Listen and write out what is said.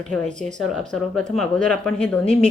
ठेवायचे. सर्वप्रथम अगोदर आपण हे दोन्ही मिक्स.